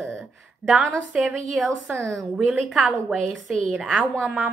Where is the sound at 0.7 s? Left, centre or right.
Centre.